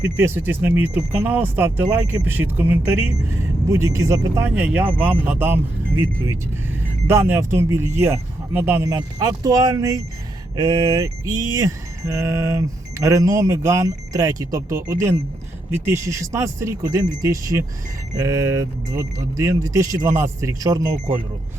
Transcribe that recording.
Підписуйтесь на мій YouTube канал, ставте лайки, пишіть коментарі. Будь-які запитання, я вам надам відповідь. Даний автомобіль є на даний момент актуальний. І Renault Megane 3, тобто один 2016 рік, один 2012 рік чорного кольору.